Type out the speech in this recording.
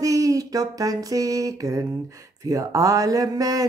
Liegt ob dein Segen für alle Menschen.